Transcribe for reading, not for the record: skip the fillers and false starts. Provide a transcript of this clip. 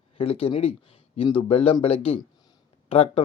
ಹೇಳಿಕೆ ನೀಡಿ ಇಂದು ಬೆಳ್ಳಂಬೆಳಗ್ಗೆ ಟ್ರ್ಯಾಕ್ಟರ್.